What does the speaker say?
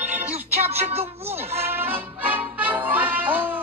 You've captured the wolf.